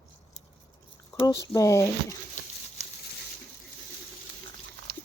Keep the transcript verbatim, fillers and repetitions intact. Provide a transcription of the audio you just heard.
Cross Bay.